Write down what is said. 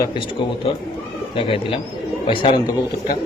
Budapest কবুতর দেখাই দিলাম। ভাই সারেন তো কবুতরটা।